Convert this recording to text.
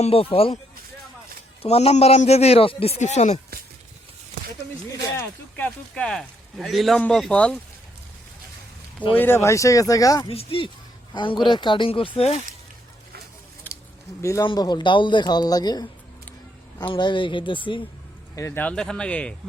বিলম্ব ফল। তোমার নাম্বার আমি দিয়ে দিই ডিসক্রিপশনে। বিলম্ব ফল ওইরে ভাইসে গেছে গা। আঙ্গুরের কাটিং করছে। বিলম্ব ফল ডাউল দিয়ে খাওয়ার লাগে, আমরা এই খাইতেছি। এটা ডাল দেখান নাকি?